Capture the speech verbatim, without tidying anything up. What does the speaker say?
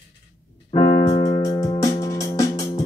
(no speech)